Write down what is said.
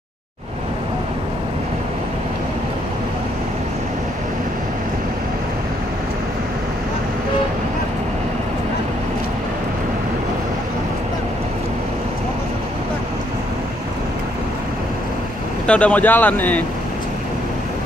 Kita udah mau jalan nih.